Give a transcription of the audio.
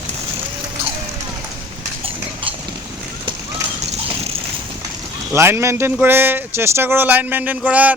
Line maintain করে চেষ্টা করো, লাইন মেনটেন করার।